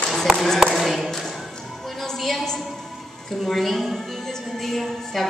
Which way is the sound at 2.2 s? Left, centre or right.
Centre.